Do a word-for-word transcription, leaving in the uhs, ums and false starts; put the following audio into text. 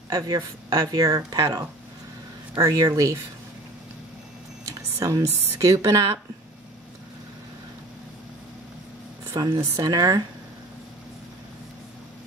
of your, of your petal or your leaf. So I'm scooping up from the center.